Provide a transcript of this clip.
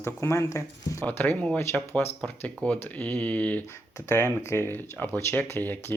Документи отримувача, паспорт і код, і ТТН або чеки, які